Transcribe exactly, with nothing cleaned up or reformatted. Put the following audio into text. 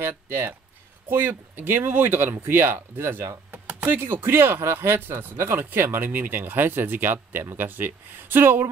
流行って、こういうゲームボーイとかでもクリア出たじゃん。そういう結構クリアが流行ってたんですよ。中の機械丸見えみたいなのが流行ってた時期あって、昔。それは俺も。